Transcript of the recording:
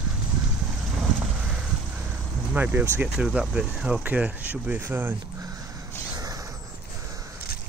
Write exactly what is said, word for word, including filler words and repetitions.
I might be able to get through that bit. Okay, should be fine.